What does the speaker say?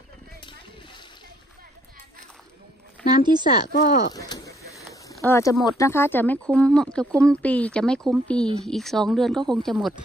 น้ำที่สระก็จะหมดนะคะ จะไม่คุ้มจะคุ้มปี จะไม่คุ้มปี อีก2 เดือนก็คงจะหมด